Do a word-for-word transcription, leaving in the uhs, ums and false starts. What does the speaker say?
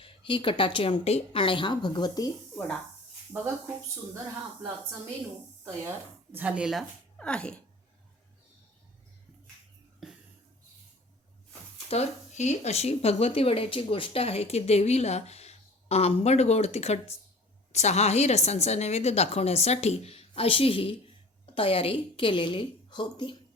ही कटाची आमटी आणि हा भगवती वडा. बघा, खूप सुंदर हा आपला आजचा मेनू तयार झालेला आहे. तर ही अशी भगवती वड्याची गोष्ट आहे की देवीला आंबट, गोड, तिखट सहाही रसांचा नैवेद्य दाखवण्यासाठी अशी ही तयारी केलेली होती.